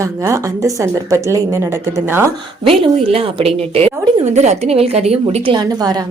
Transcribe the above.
அந்த சந்தர்ப்பத்துல என்ன நடக்குதுன்னா, வேலும் இல்லை அப்படின்னுட்டு ரவுடிங்க வந்து ரத்தினவேல் கதையை முடிக்கலான்னு வராங்க.